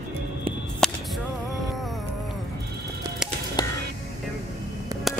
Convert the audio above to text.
Control.